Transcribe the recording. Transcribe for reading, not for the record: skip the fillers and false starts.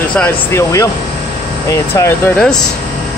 Size steel wheel and tire there it is.